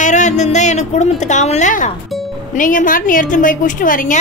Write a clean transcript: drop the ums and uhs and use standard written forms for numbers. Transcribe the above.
1000 ரூபா இருந்திருந்தா எனக்கு குடும்பத்துக்கு ஆகும்ல. நீங்கள் மாட்டுன்னு எடுத்துன்னு போய் குடிச்சிட்டு வரீங்க.